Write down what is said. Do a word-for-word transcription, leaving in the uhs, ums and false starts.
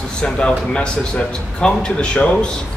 To send out the message that come to the shows.